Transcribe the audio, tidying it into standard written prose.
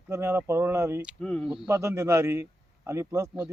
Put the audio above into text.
करण्याला परवडणारी, उत्पादन देणारी आणि प्लसमध्ये.